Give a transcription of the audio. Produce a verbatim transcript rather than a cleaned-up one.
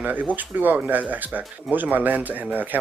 Uh, it works pretty well in that aspect. Most of my lens and uh, camera.